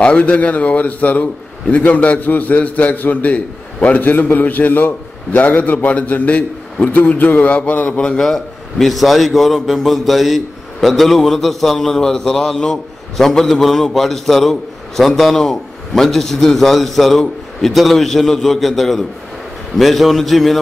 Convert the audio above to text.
ఆ విధంగానే వ్యవహరిస్తారు. Income tax, sales tax వంటి వాటి చెల్లింపుల విషయంలో జాగ్రత్తలు పాటించండి. వృత్తి ఉద్యోగ వ్యాపారాల పరంగా మీ స్థాయి గౌరవం పెంపొందుతాయి. పెద్దలు ఉన్నత స్థానంలోని వారి సలహాలను, సంప్రదింపులను పాటిస్తారు. సంతానం మంచి స్థితిని సాధిస్తారు. ఇతరుల విషయంలో జోక్యం తగదు. మేషం నుంచి మీనం.